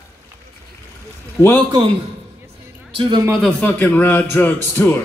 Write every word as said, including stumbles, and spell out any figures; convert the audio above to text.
Welcome to the motherfucking Rad Drugs Tour.